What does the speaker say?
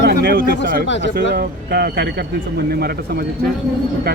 अन्याय होते असं कार्यकर्त्यांचं म्हणणे, मराठा समाजाचे.